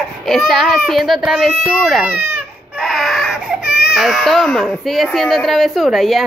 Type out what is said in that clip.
Estás haciendo travesura. Toma, sigue haciendo travesura, ya.